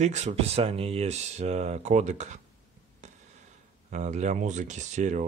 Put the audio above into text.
В описании есть кодек для музыки стерео.